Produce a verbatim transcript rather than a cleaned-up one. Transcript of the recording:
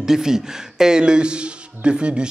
Défi et le défi du.